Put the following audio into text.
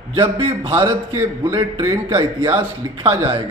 जब भी भारत के बुलेट ट्रेन का इतिहास लिखा जाएगा।